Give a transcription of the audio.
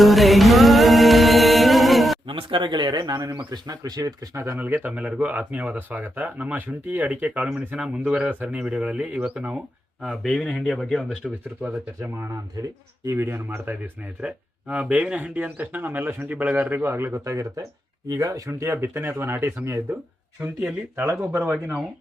ನಮಸ್ಕಾರ ಗೆಳೆಯರೇ, ನಾನು ನಿಮ್ಮ ಕೃಷ್ಣ, ಕೃಷಿ ವಿತ್ ಕೃಷ್ಣ ಚಾನಲ್ಗೆ ತಮ್ಮೆಲ್ಲರಿಗೂ ಆತ್ಮೀಯವಾದ ಸ್ವಾಗತ. ನಮ್ಮ ಶುಂಠಿ, ಅಡಿಕೆ, ಕಾಳುಮೆಣಸಿನ ಮುಂದುವರೆದ ಸರಣಿ ವಿಡಿಯೋಗಳಲ್ಲಿ ಇವತ್ತು ನಾವು ಬೇವಿನ ಹಿಂಡಿಯ ಬಗ್ಗೆ ಒಂದಷ್ಟು ವಿಸ್ತೃತವಾದ ಚರ್ಚೆ ಮಾಡೋಣ ಅಂತ ಹೇಳಿ ಈ ವಿಡಿಯೋನ ಮಾಡ್ತಾ ಇದ್ದೀವಿ ಸ್ನೇಹಿತರೆ. ಬೇವಿನ ಹಿಂಡಿ ಅಂದ ತಕ್ಷಣ ನಮ್ಮೆಲ್ಲ ಶುಂಠಿ ಬೆಳೆಗಾರರಿಗೂ ಆಗಲೇ ಗೊತ್ತಾಗಿರುತ್ತೆ. ಈಗ ಶುಂಠಿಯ ಬಿತ್ತನೆ ಅಥವಾ ನಾಟಿ ಸಮಯ ಇದ್ದು, ಶುಂಠಿಯಲ್ಲಿ ತಳಗೊಬ್ಬರವಾಗಿ ನಾವು